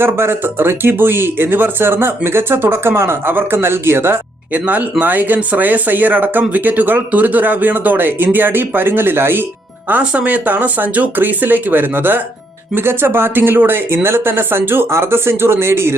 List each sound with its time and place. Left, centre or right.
0.0 s speech: right
4.5 s speech: right
9.9 s speech: right